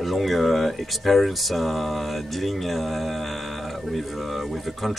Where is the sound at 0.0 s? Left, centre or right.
Centre.